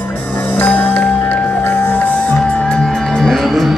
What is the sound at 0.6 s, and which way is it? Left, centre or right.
Music, left.